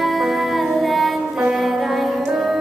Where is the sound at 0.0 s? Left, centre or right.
Centre.